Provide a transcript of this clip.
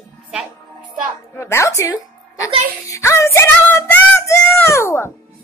Stop. I'm about to. Okay. I said I'm about to!